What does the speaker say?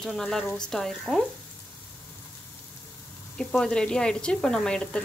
நல்லா ரோஸ்ட் ஆகிருக்கும். இப்போ இது ரெடி ஆகிடுச்சு. இப்போ நம்ம எடுத்துடலாம்.